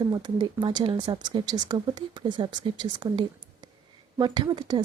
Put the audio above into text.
అవుతుంది. మా channel subscribe చేసుకోకపోతే ఇప్పుడే సబ్స్క్రైబ్ చేసుకోండి. మొట్టమొదట.